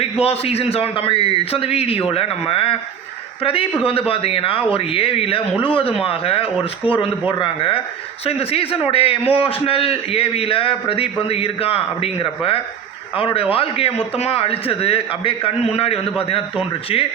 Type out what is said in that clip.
Bigg Boss season 7 Tamil. So அந்த வீடியோவில் நம்ம பிரதீப்புக்கு வந்து பார்த்தீங்கன்னா ஒரு ஏவியில் முழுவதுமாக ஒரு ஸ்கோர் வந்து போடுறாங்க. ஸோ இந்த சீசனுடைய எமோஷ்னல் ஏவியில் பிரதீப் வந்து இருக்கான் அப்படிங்கிறப்ப அவனுடைய வாழ்க்கையை மொத்தமாக அழிச்சது அப்படியே கண் முன்னாடி வந்து பார்த்தீங்கன்னா தோன்றுச்சு.